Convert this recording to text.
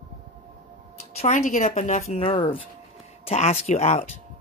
Trying to get up enough nerve to ask you out.